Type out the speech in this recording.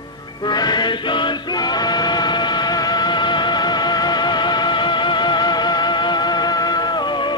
Precious Lord.